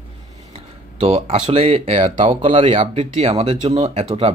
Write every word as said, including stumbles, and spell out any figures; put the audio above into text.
তো আসলে তাওয়াক্কালনার এই আপডেটটি আমাদের জন্য এতটা।